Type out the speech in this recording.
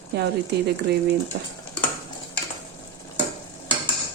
ಯಾವ ರೀತಿ ಇದೆ ಗ್ರೇವಿ ಅಂತ.